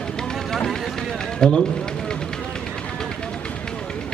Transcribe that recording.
Hello.